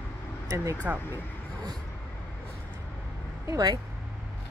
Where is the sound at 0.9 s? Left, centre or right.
Right.